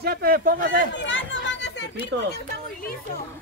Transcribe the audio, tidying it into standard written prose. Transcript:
Chepe, póngase. Mira, no van a servir porque está muy liso.